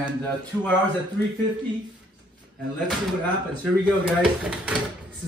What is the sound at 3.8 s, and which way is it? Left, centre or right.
Speech, centre.